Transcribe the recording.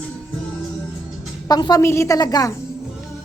Pang family talaga.